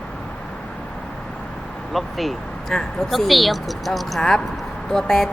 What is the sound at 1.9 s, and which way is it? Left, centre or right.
Speech, centre.